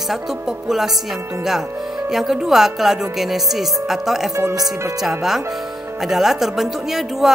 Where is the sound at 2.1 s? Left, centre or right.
Centre.